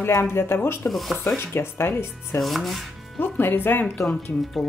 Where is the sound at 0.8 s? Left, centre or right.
Centre.